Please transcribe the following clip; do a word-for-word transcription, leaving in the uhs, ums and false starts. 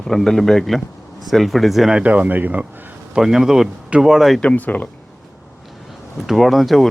ഫ്രണ്ടിലും ബാക്കിലും സെൽഫ് ഡിസൈനായിട്ടാണ് വന്നേക്കുന്നത്. അപ്പോൾ ഇങ്ങനത്തെ ഒരുപാട് ഐറ്റംസുകൾ, ഒരുപാടെന്ന് വെച്ചാൽ.